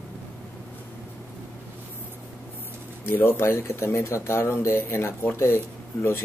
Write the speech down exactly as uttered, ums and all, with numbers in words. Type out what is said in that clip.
Y luego parece que también trataron de, en la corte los.